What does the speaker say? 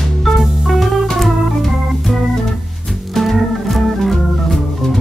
(no speech)